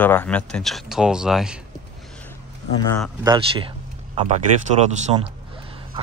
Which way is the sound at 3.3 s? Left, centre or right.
Centre.